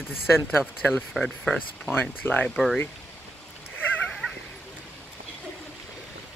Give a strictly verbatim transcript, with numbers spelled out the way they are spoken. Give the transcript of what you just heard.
The center of Telford, First Point Library.